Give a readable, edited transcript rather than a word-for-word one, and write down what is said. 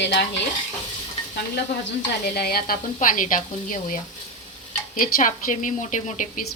आहे, चांगलं भाजून झालेलं आहे. आता आपण पाणी टाकून घेऊया. हे चापचे मी मोठे मोठे पीस.